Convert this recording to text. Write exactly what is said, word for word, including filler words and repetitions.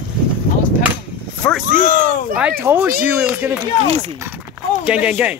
I was pedaling. First, see? I told you it was gonna be easy. Gang, gang, gang.